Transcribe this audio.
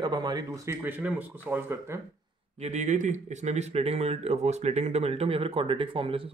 अब हमारी दूसरी इक्वेशन है, हम उसको सॉल्व करते हैं। ये दी गई थी, इसमें भी splitting the mill term या फिर क्वाड्रेटिक फॉर्मूले से।